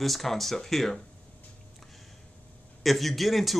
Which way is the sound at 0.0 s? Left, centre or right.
Centre.